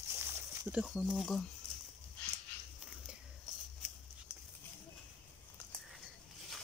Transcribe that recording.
Тут их много.